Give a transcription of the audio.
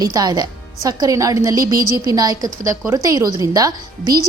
ಇದೆ. ಸಕ್ಕರೆ ನಾಡಿನಲ್ಲಿ ಬಿಜೆಪಿ ನಾಯಕತ್ವದ ಕೊರತೆ ಇರೋದ್ರಿಂದ.